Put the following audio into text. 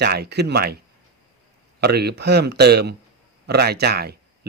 จ่ายขึ้นใหม่ หรือเพิ่มเติม รายจ่าย